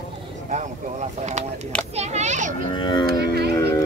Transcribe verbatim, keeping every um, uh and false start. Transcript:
Calma, que eu vou lá só uma aqui. Se errar é eu, viu? Se errar é eu.